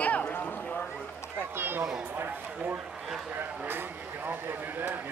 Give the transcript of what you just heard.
Called a light sport aircraft rating. You can also do that.